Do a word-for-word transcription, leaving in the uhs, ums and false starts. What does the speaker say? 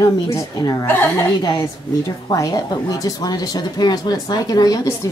Don't mean to interrupt. I know you guys need your quiet, but we just wanted to show the parents what it's like in our yoga studio.